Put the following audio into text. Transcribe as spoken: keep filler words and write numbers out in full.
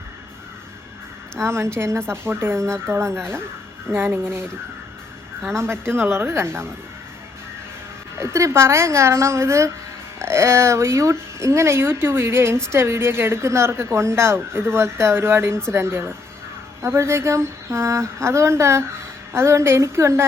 ആ മനുഷ്യൻ എന്നെ സപ്പോർട്ട് ചെയ്യുന്നിടത്തോളം കാലം ഞാനിങ്ങനെയായിരിക്കും. കാണാൻ പറ്റുന്നുള്ളവർക്ക് കണ്ടാൽ മതി. ഇത്രയും പറയാൻ കാരണം ഇത് യു ഇങ്ങനെ YouTube video, insta video ഒക്കെ എടുക്കുന്നവർക്കൊക്കെ ഉണ്ടാവും ഇതുപോലത്തെ ഒരുപാട് ഇൻസിഡൻറ്റുകൾ. അപ്പോഴത്തേക്കും അതുകൊണ്ട് അതുകൊണ്ട് എനിക്കുണ്ടായ.